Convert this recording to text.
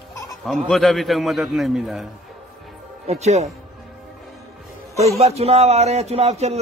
हमको तो अभी तक मदद नहीं मिला है। अच्छा, तो इस बार चुनाव आ रहे हैं, चुनाव चल।